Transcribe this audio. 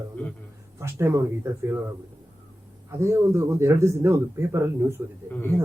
First time ಅವನಿಗೆ ಈ ತರ ಫೇಲ್ ಆಗ್ಬಿಡ್ತಾನೆ. ಅದೇ ಒಂದು 2 ದಿವಸದಿಂದ ಒಂದು ಪೇಪರ್ ಅಲ್ಲಿ ನ್ಯೂಸ್ ಓದಿದ್ದೆ.